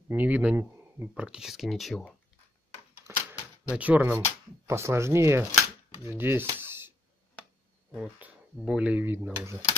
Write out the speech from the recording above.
Не видно практически ничего. На черном посложнее. Здесь вот более видно уже.